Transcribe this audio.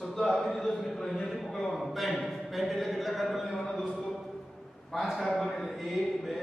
શબ્દ આપી દીધો છે મિત્રો, અહીંયાથી પકડવાનો. પેન્ટ. પેન્ટ એટલે કેટલા કાર્બન લેવાના દોસ્તો? 5 કાર્બન, એટલે 1, 2.